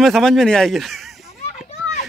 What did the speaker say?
मैं समझ में नहीं आएगी।